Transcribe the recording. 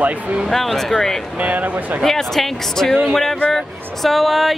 That one's great. Man, I wish I got He has tanks too and whatever. So.